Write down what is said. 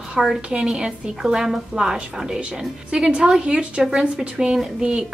Hard Candy, and it's the Glamoflage foundation. So you can tell a huge difference between the